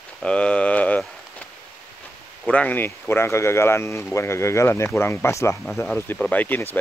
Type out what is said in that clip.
Kurang nih, kurang kegagalan, bukan kegagalan ya, kurang pas lah, masa harus diperbaiki nih.